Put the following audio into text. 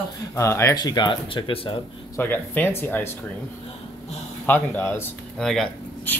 I actually got, check this out. So I got fancy ice cream, Häagen-Dazs, and I got